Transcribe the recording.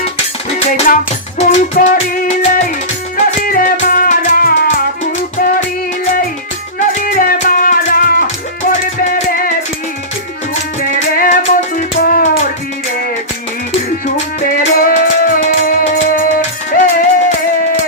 সেই নাম ভুল করিলেই নদীরে মারা, ভুল করিলেই নদীরে মারা করবে রে বি শুনতে রে মতুই পড়বি রে বি শুনতে রে।